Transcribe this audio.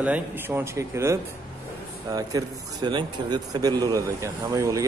Ishonchga kirib, kredit qilsang, kredit qilib berilaveradi ekan. Hamma yo'liga.